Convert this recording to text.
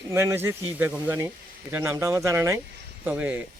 হয়েছে কি বেগম জানি, এটার নামটা আমার জানা নাই, তবে।